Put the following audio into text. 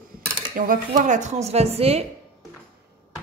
Et on va pouvoir la transvaser.